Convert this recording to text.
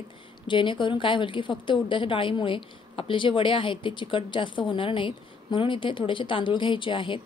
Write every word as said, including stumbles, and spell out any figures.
जेणेकरून काय होईल की फक्त उडदाच्या डाळीमुळे आपले जे वडे आहेत ते चिकट जास्त होणार नाहीत, म्हणून इथे थोडेसे तांदूळ घ्यायचे आहेत.